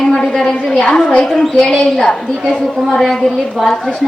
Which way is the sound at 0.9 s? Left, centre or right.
Left.